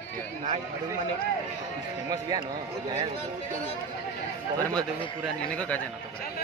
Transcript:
ना अरे माने फेमस बिया न नया। अरे मत देखो पूरा नहीं का जाना तो।